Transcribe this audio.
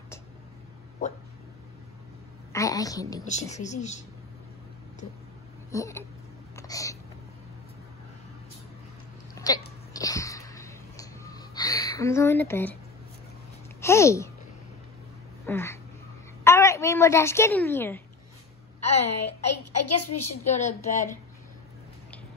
What? I can't do it. Is she crazy? I'm going to bed. Hey! All right, Rainbow Dash, get in here. All right, I guess we should go to bed.